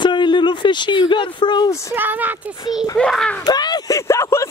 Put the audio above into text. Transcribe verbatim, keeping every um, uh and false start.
Sorry, little fishy, you got froze. Throw him out to sea. Hey, that was